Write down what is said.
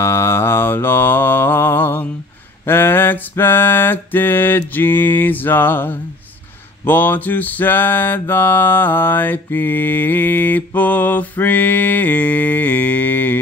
Thou long expected Jesus, born to set thy people free.